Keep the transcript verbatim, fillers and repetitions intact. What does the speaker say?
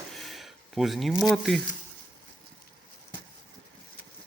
Познімати.